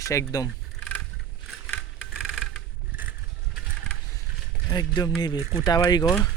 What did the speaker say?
একদম একদম নিবিড় কুটাবাড়ি ঘর।